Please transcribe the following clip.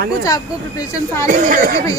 कुछ आपको प्रिपरेशन सारी मिलेगी भैया।